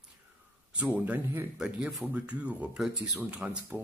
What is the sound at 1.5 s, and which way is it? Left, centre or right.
Speech, centre.